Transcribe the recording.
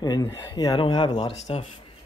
And yeah, I don't have a lot of stuff.